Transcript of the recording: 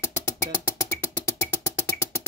כן.